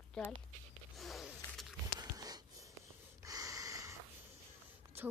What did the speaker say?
Güzel. Çok.